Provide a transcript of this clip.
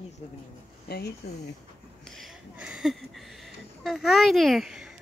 He's living here. Yeah, he's living here. Hi there.